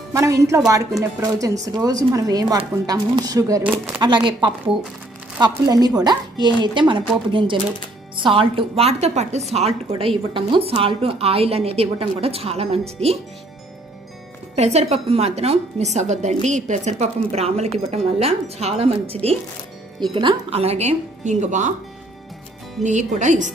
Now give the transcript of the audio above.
మనం ఇంట్లో వాడుకునే ప్రొవిజన్స్ రోజు మనం ఏం వాడుకుంటాము, షుగరు, అలాగే పప్పులన్నీ కూడా ఏ అయితే మన పోపు గింజలు, సాల్ట్, వాటితో పాటు సాల్ట్ కూడా ఇవ్వటము, సాల్ట్ ఆయిల్ అనేది ఇవ్వటం కూడా చాలా మంచిది. పెసరపప్పు మాత్రం మిస్ అవ్వద్దండి. ఈ పెసరపప్పు బ్రాహ్మణులకి ఇవ్వటం వల్ల చాలా మంచిది. ఇక్కడ అలాగే ఇంగువ నెయ్యి కూడా ఇస్తాం.